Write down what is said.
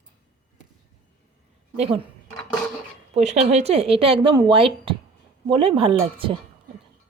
দেখুন পরিষ্কার হয়েছে, এটা একদম হোয়াইট বলে ভাল লাগছে।